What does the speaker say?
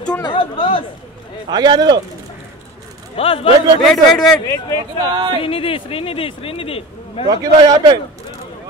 आगे आने दो। बस बस, wait wait wait. Srinidhi Srinidhi Srinidhi. Rocky भाई यहाँ पे।